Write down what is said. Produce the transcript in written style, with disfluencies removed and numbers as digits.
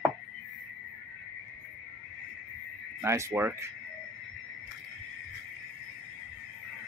Nice work.